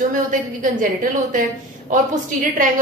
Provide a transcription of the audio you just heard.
में होता है क्योंकि कंजेनिटल होता है, और पोस्टीरियर ट्रायंगल।